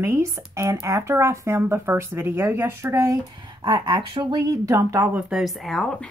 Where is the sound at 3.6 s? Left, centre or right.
Right.